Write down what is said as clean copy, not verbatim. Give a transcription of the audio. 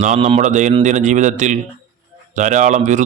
നാം നമ്മുടെ ദൈനംദിന ജീവിതത്തിൽ ധാരാളം.